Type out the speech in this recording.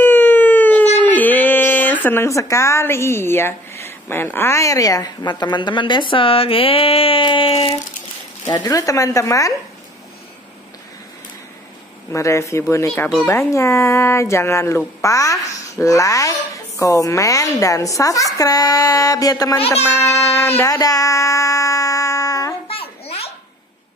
Yeay, seneng sekali iya. Main air ya sama teman-teman besok. Yeay. Ya dulu teman-teman. Mereview boneka bobanya. Jangan lupa like, komen, dan subscribe ya teman-teman. Dadah.